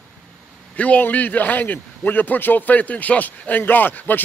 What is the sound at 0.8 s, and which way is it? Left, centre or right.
A man's voice, centre.